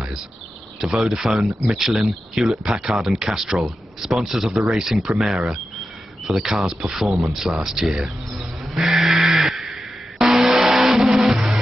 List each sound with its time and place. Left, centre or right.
0.7 s speech: centre
5.3 s speech: centre
7.2 s music: centre